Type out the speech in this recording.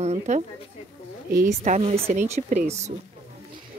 Manta e está num excelente preço.